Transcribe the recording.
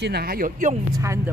竟然还有用餐的。